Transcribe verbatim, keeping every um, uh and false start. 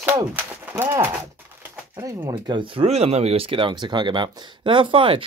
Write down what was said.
So bad. I don't even want to go through them. There we go. Skip that one because I can't get them out. Now, fire.